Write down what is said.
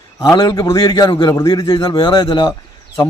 ആളുകൾക്ക് പ്രതികരിക്കാൻ ഒക്കില്ല. പ്രതികരിച്ചു കഴിഞ്ഞാൽ വേറെ ചില.